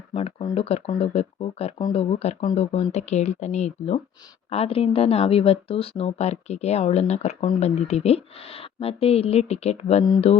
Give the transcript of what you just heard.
ಮಾಡಿಕೊಂಡು ಕರ್ಕೊಂಡೋಗಬೇಕು, ಕರ್ಕೊಂಡೋಗು ಕರ್ಕೊಂಡೋಗು ಅಂತ ಕೇಳ್ತಾನೇ ಇದ್ಲು. ಆದ್ದರಿಂದ ನಾವಿವತ್ತು ಸ್ನೋ ಪಾರ್ಕಿಗೆ ಅವಳನ್ನು ಕರ್ಕೊಂಡು ಬಂದಿದ್ದೀವಿ. ಮತ್ತು ಇಲ್ಲಿ ಟಿಕೆಟ್ ಬಂದು.